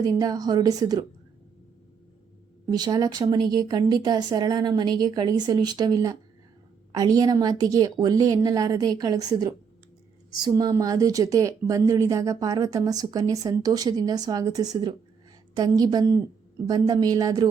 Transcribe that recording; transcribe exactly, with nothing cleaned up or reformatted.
ಹೊರಡಿಸಿದ್ರು. ವಿಶಾಲಾಕ್ಷಮ್ಮನಿಗೆ ಖಂಡಿತ ಸರಳಾನ ಮನೆಗೆ ಕಳುಹಿಸಲು ಇಷ್ಟವಿಲ್ಲ. ಅಳಿಯನ ಮಾತಿಗೆ ಒಲ್ಲೆ ಎನ್ನಲಾರದೆ ಕಳುಹಿಸಿದ್ರು. ಸುಮಾ, ಮಾಧು ಜೊತೆ ಬಂದಿಳಿದಾಗ ಪಾರ್ವತಮ್ಮ, ಸುಕನ್ಯಾ ಸಂತೋಷದಿಂದ ಸ್ವಾಗತಿಸಿದ್ರು. ತಂಗಿ ಬಂದ ಮೇಲಾದರೂ.